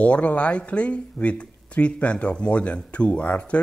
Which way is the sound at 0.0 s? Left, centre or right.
Left.